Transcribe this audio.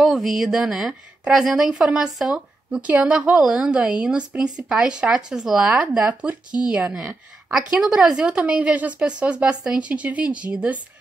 Envolvida, né? Trazendo a informação do que anda rolando aí nos principais chats lá da Turquia, né? Aqui no Brasil eu também vejo as pessoas bastante divididas.